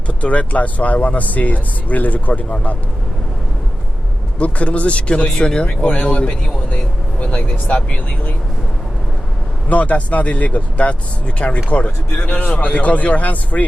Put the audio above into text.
Put the red light, so I wanna see it's really recording or not. Bu kırmızı ışık yanıp So you sönüyor. record Onunla ilgili- NYPD when like they stop you illegally? No, that's not illegal. That's you can record it No, but because your hands free.